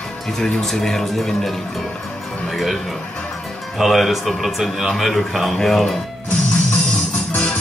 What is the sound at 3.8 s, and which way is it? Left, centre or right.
A man's voice, centre.